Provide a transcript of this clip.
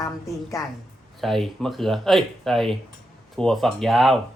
ตำตีนไก่ ใส่มะเขือ เอ้ย ใส่ถั่วฝักยาว